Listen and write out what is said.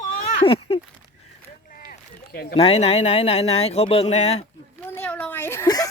ไหนไหนไหนไหนไหน ขอเบิ่งแหน่ รุ่นเอวลอย